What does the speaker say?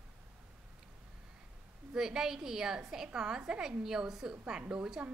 Dưới đây thì sẽ có rất là nhiều sự phản đối trong.